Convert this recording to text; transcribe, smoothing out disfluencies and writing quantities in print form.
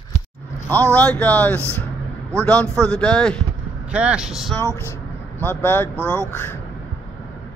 All right, guys, we're done for the day. Cash is soaked. My bag broke.